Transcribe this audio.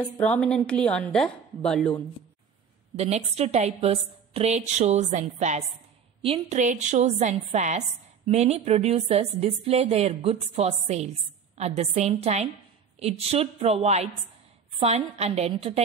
Prominently on the balloon. The next type is trade shows and fairs. In trade shows and fairs, many producers display their goods for sales. At the same time, it should provide fun and entertainment.